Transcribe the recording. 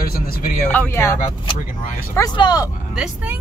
In this video, if you care about the friggin' Rise of First of all, this thing.